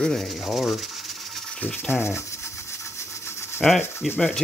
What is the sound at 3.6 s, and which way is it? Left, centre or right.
Rub, centre.